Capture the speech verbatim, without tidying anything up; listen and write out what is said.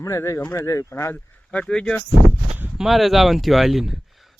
હમણાં જઈ હમણાં જઈ, પણ આજ હટવી ગયો, મારે જવાનું થયું હાલીને.